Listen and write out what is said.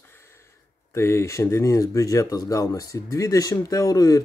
Tai šiandieninis biudžetas gaunasi 20 eurų ir.